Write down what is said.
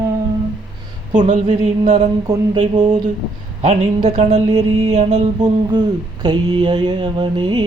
புனல் விரி நரங்கொன்றை போது அணிந்த கனல் எரி அனல் புல்கு கையவனே.